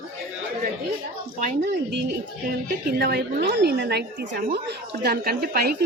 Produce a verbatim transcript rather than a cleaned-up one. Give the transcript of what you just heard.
చూడండి, పైన దీని కంటే కింద వైపులో నిన్న నైట్ తీసాము. ఇప్పుడు దానికంటే పైకి.